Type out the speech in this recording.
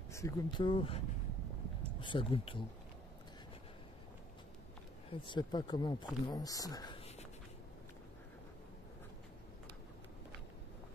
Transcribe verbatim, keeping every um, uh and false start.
Sagunto ou Sagunto. Je ne sais pas comment on prononce.